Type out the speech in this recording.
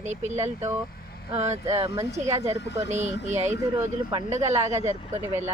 పిల్లలతో మంచిగా జరుపుకొని ఈ 5 రోజులు పండుగలాగా జరుపుకొని వెళ్ళాలి.